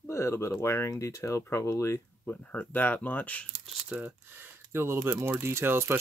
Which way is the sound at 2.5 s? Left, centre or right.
Left.